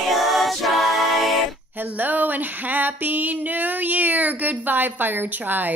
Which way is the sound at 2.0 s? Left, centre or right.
Right.